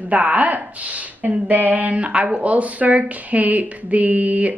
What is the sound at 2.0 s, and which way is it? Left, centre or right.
Speech, right.